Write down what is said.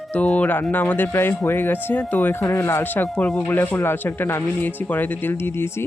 তো রান্না আমাদের প্রায় হয়ে গেছে। তো এখানে লাল শাক করবো বলে এখন লাল শাকটা নামিয়ে নিয়েছি, কড়াইতে তেল দিয়ে দিয়েছি।